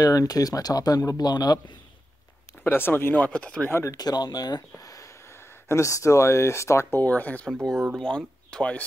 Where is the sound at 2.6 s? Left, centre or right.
Left.